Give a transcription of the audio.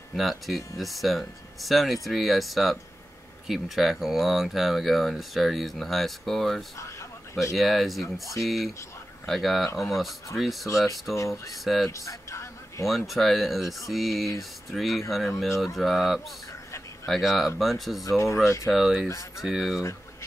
Not too, this 73, I stopped keeping track a long time ago and just started using the high scores. But yeah, as you can see, I got almost 3 Celestial sets, 1 Trident of the Seas, 300 mil drops. I got a bunch of Zulrah tellies too.